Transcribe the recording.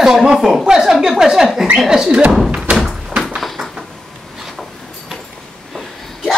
Anfòm, anfòm. Prese, m gen prese. Eskize.